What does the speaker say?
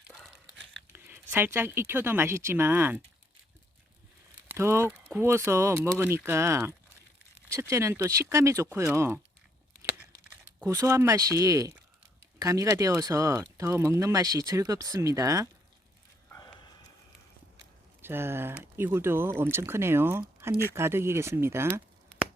살짝 익혀도 맛있지만 더 구워서 먹으니까 첫째는 또 식감이 좋고요. 고소한 맛이 가미가 되어서 더 먹는 맛이 즐겁습니다. 자, 이 굴도 엄청 크네요. 한 입 가득이겠습니다.